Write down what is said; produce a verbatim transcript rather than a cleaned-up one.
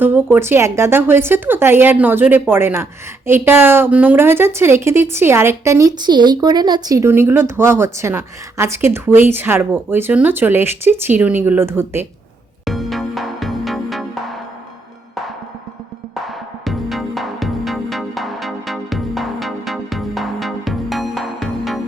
ধোবো করছি, এক গাদা হয়েছে তো তাই আর নজরে পড়ে না। এটা নোংরা হয়ে যাচ্ছে রেখে দিচ্ছি, আরেকটা নিচ্ছি, এই করে না চিরুনিগুলো ধোয়া হচ্ছে না। আজকে ধুয়েই ছাড়বো, ওই জন্য চলে এসেছি চিরুনিগুলো ধুতে।